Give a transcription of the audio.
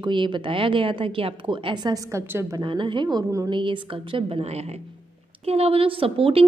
को ये बताया गया था कि आपको ऐसा स्कल्पचर बनाना है और उन्होंने ये स्कल्पचर बनाया है। इसके अलावा जो सपोर्टिंग